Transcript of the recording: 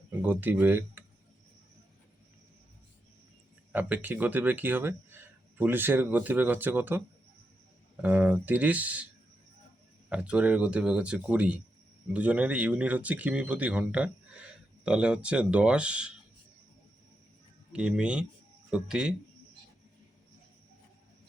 গতিবেগ, আপেক্ষিক গতিবেগ কী হবে? পুলিশের গতিবেগ হচ্ছে কত? 30, আর চোরের গতিবেগ হচ্ছে 20। দুজনেরই ইউনিট হচ্ছে কিমি প্রতি ঘন্টা। তাহলে হচ্ছে 10 কিমি প্রতি।